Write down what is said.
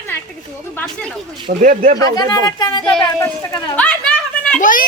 তো দেব দেব বল, দেব বল। বলি।